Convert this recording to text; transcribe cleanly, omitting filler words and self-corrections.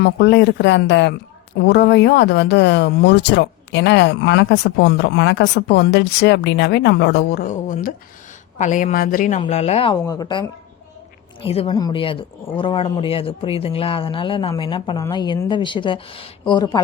நமக்குள்ளே இருக்கிற அந்த உறவையும் அது வந்து முறிச்சிரும். ஏன்னா மனக்கசப்பு வந்துடும். மனக்கசப்பு வந்துடுச்சு அப்படின்னாவே நம்மளோட உறவு வந்து பழைய மாதிரி நம்மளால் அவங்கக்கிட்ட இது பண்ண முடியாது, உறவாட முடியாது. புரியுதுங்களா? அதனால் நாம் என்ன பண்ணோம்னா, எந்த விஷயத்த ஒரு